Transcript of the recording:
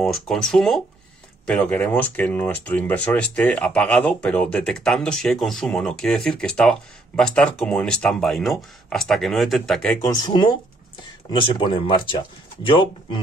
Consumo, pero queremos que nuestro inversor esté apagado, pero detectando si hay consumo o no. Quiere decir que va a estar como en stand-by, ¿no? Hasta que no detecta que hay consumo, no se pone en marcha. Yo